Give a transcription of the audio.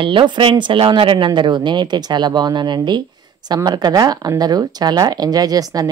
Hello friends, ఎలా ఉన్నారండి అందరూ? నేనైతే చాలా బాగున్నానండి. సమ్మర్ కదా, అందరూ చాలా ఎంజాయ్ చేస్తున్నారు.